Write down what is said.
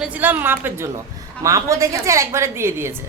বলেছিলাম মাপের জন্য, মাপও দেখেছে আর একবারে দিয়ে দিয়েছে।